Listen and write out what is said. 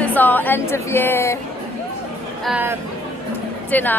This is our end of year dinner.